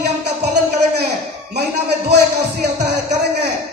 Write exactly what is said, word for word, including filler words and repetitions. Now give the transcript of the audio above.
नियम का पालन करेंगे। महीना में दो एकादशी आता है, करेंगे।